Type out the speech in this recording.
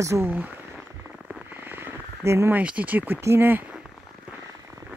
De nu mai știi ce cu tine.